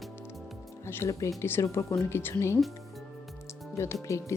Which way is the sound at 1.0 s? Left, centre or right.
Left.